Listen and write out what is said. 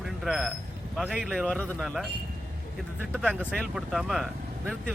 அப்படின்ற வகையில் வர்றதுனால இந்த திட்டத்தை அங்கே செயல்படுத்தாமல் நிறுத்தி.